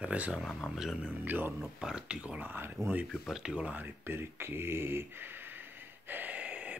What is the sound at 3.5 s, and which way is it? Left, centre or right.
Speech, centre.